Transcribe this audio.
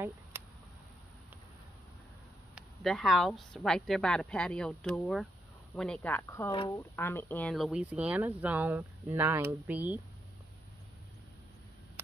The house right there by the patio door. When it got cold, I'm in Louisiana Zone 9B.